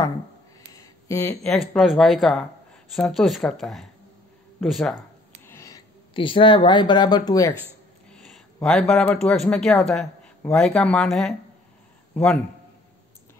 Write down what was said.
ये x plus Y का संतुष्ट करता है। दूसरा, तीसरा है y बराबर 2x। Y बराबर 2x में क्या होता है, y का मान है 1।